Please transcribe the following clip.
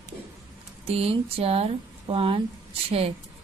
3 4 5 6।